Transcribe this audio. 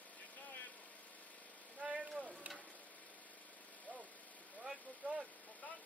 E în aer, mă! În aer, mă! Ia uite, hai, Bogdan! Bogdan?